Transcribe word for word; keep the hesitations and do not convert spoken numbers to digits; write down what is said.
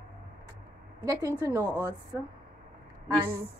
Getting to know us. And Miss.